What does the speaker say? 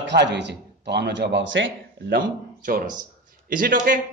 સરખા જ હોય છે. તો આનો જવાબ આવશે લંબચોરસ. Is it okay?